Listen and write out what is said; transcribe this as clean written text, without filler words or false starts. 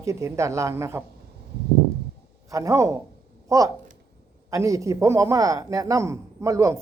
คิดเห็นด้านล่างนะครับ ขันเฮาเพราะ อันนี้ที่ผมเอามาแนะนำมาร่วม